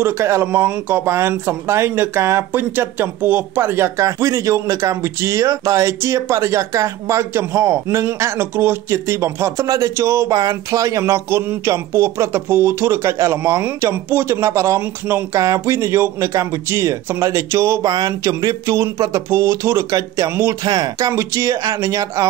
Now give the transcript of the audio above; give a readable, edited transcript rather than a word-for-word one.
រកិច្ចអាល្លឺម៉ង់ក៏បានសម្ដែងនៅការពេញចិត្តចំពោះបរិយាកាសវិនិយោគនៅកម្ពុជា ដែលជាបរិយាកាសបើកចំហនិងអនុគ្រោះជាទីបំផុត។ សម្ដេចតេជោបានថ្លែងអំណរគុណចំពោះប្រតិភូធុរកិច្ចអាល្លឺម៉ង់ចំពោះចំណាប់អារម្មណ៍ក្នុងការវិនិយោគនៅកម្ពុជា។ សម្ដេចតេជោបានជម្រាបជូនប្រតិភូធុរកិច្ចទាំងមូលថា កម្ពុជាអនុញ្ញាត